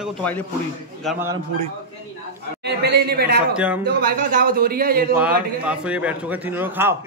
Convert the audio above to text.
देखो तुम्हारे लिए पूरी गर्मा गर्म पूरी। पहले ही नहीं बैठा सत्यम देखो भाई का दावत हो रही है, ये गोपाल काफी ये बैठ चुके हैं तीनों लोग, खाओ।